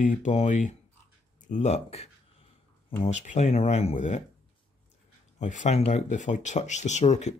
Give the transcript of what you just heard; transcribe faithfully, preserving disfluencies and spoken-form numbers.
By luck, when I was playing around with it, I found out that if I touched the circuit